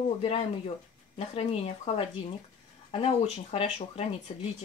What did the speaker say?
Убираем ее на хранение в холодильник. Она очень хорошо хранится длительно.